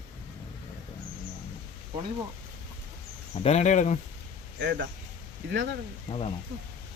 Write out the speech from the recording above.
പോണെങ്കിൽ പോവാം. മറ്റേ എവിടെ കിടക്കണം? ഏതാ ഇതിനകത്താണ്. അതാണോ?